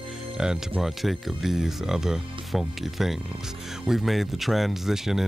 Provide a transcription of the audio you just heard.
and to partake of these other funky things. We've made the transition.